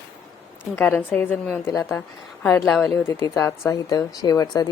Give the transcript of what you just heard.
कारण सगळेजण मिळून तिला आता हळद लावायला होती. तिचा आजचा इथं शेवटचा.